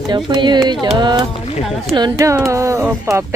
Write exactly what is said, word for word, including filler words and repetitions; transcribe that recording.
Cho phu như cho lớn cho bỏ.